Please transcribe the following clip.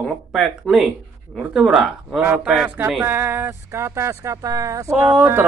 Ngepek nih. Ngerti ora? Ngepek nih. Kates, kates, kates. Oh,